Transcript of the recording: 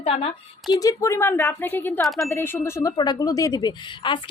তা না, কিঞ্চিত পরিমাণ রাপ রেখে কিন্তু আপনাদের এই সুন্দর সুন্দর প্রোডাক্টগুলো দিয়ে দিবে আজকে।